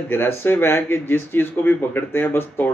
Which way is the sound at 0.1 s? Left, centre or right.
Left.